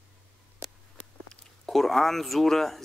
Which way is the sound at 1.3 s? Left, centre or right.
Centre.